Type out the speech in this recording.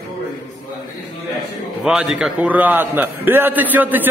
Вадик, аккуратно. Ты чё?